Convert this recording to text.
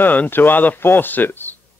To other forces.